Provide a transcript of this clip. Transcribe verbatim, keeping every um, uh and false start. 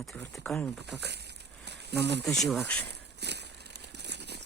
Вертикально, бо так на монтажі легше.